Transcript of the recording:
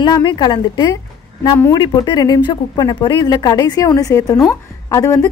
எல்லாமே கலந்துட்டு நான் மூடி போட்டு 2 நிமிஷம் குக் பண்ண போகிறேன். இதில் கடைசியாக ஒன்று சேர்த்தணும், அது வந்து